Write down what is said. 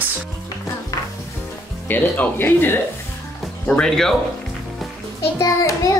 Get it? Oh, yeah, you did it. We're ready to go? It doesn't move.